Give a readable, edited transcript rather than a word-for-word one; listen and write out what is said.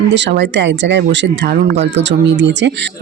সবাই তো এক জায়গায় বসে দারুণ গল্প জমিয়ে দিয়েছে।